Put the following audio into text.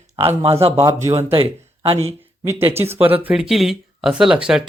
आज माझा बाप जिवंत आहे आणि मी त्याचीच परतफेड केली असं लक्षात.